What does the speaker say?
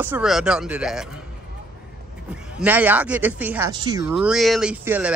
For real, don't do that. Now y'all get to see how she really feel about.